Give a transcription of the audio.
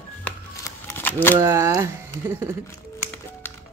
Wah.